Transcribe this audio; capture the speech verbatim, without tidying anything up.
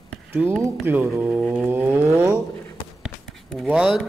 Two chloro one.